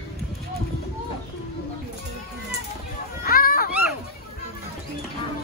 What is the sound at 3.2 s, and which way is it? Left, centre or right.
Children playing, left.